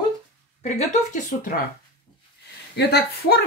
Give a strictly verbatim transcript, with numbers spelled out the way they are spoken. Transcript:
Вот, приготовьте с утра. И так в форме.